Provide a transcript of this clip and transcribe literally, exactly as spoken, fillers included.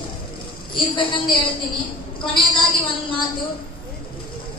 ಇರ್ಬೇಕಂತ ಹೇಳ್ತೀನಿ. ಕೊನೆಯದಾಗಿ ಒಂದ್ ಮಾತು.